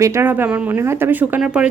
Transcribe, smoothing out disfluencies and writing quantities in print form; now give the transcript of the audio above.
Better হবে আমার মনে হয়। তবে শুকানোর পরে।